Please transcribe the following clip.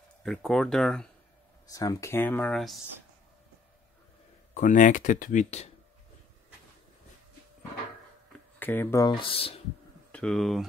Recorder, some cameras connected with cables to